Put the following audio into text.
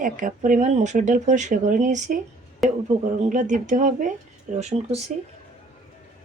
1 cup পরিমাণ মসুর ডাল পরিষ্কার করে নিয়েছি। উপকরণগুলো দিতে হবে রসুন কুচি।